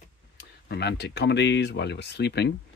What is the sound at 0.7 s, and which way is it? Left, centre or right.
Speech, left.